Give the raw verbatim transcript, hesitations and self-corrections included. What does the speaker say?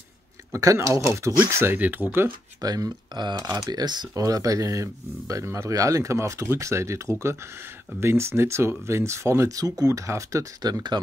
Man kann auch auf der Rückseite drucken, beim äh, A B S oder bei den, bei den Materialien kann man auf der Rückseite drucken. Wenn's nicht so, wenn's vorne zu gut haftet, dann kann